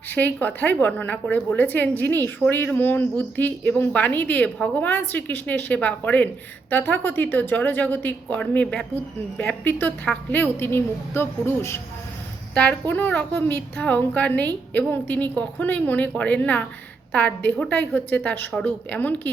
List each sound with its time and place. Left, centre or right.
0.1 s a woman's voice: left
8.6 s speech: centre
9.4 s a woman's voice: centre
12.9 s a woman's voice: centre